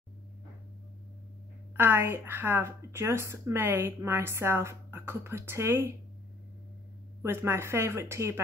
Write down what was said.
I have just made myself a cup of tea with my favourite tea bag.